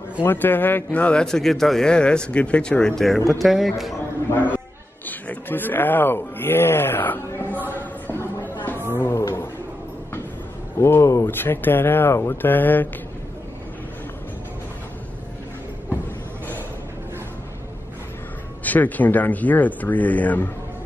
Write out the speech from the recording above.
What the heck? No, that's a good, yeah, that's a good picture right there. What the heck? Check this out. Yeah. Whoa. Whoa, check that out. What the heck? Should have came down here at 3 a.m.